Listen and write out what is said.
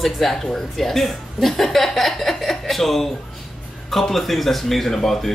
Exact words, yes. Yeah. So, a couple of things that's amazing about